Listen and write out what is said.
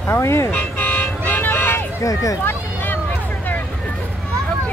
How are you? Doing okay. Good, good. Watching them, make sure they're okay.